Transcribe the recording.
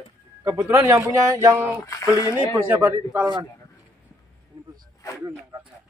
Kebetulan yang punya, yang beli ini bosnya batik di Pekalongan. Ini bos Harun angkatnya.